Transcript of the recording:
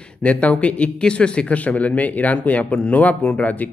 नेताओं के 21वें शिखर सम्मेलन में ईरान को यहाँ पर नौवां पूर्ण राज्य।